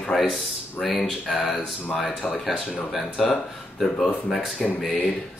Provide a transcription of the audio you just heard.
Price range as my Telecaster Noventa. They're both Mexican made.